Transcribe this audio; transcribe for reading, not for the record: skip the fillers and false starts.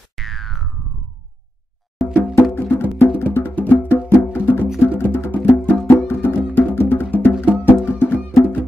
(no speech)